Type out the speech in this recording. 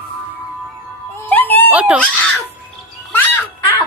ওঠো।